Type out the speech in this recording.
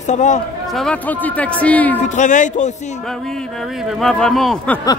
Ça va? Ça va, tranquille taxi. Tu te réveilles toi aussi? Bah oui, mais moi vraiment.